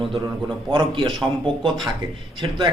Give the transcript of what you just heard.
ধরনের কোনো পরকীয় সম্পর্ক থাকে, সেটা তো।